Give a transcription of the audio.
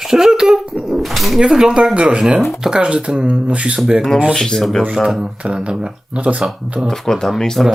Szczerze to nie wygląda groźnie. To każdy ten musi sobie, jak No musi sobie, tak. Ten, dobra. No to co? No to wkładamy i